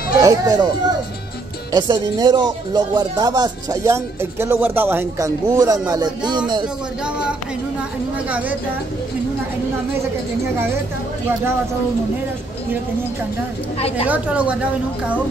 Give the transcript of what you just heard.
Ey, pero ese dinero lo guardabas, Chayán, ¿en qué lo guardabas? ¿En cangura, en maletines? Lo guardaba en una gaveta, en una mesa que tenía gaveta, guardaba todas las monedas y lo tenía en candado. El otro lo guardaba en un cajón.